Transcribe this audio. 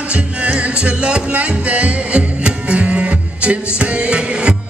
You learn to love like that? Gypsy.